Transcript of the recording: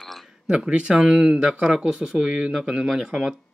だからクリスチャンだからこそ、そういうなんか沼にはまっ